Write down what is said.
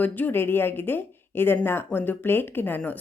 ಗೊಜ್ಜು ರೆಡಿಯಾಗಿದೆ. ಇದನ್ನು ಒಂದು ಪ್ಲೇಟ್ಗೆ ನಾನು.